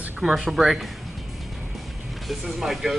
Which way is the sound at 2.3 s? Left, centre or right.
Centre.